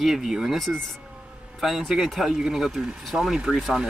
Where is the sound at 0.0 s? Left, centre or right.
Centre.